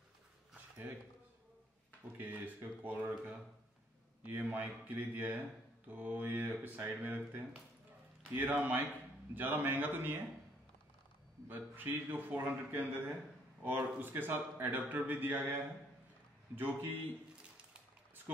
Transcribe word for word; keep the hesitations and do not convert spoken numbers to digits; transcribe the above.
है। ओके, इसका कॉलर का ये माइक के लिए दिया है, तो ये अभी साइड में रखते हैं। ये रहा माइक, ज़्यादा महंगा तो नहीं है, but three to four hundred के अंदर है। और उसके साथ एडाप्टर भी दिया गया है, जो कि इसको।